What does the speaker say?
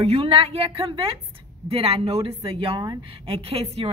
Are you not yet convinced? Did I notice a yawn? In case you're